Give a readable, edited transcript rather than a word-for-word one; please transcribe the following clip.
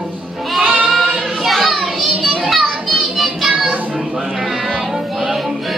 Hey, Joe, Joe, Joe.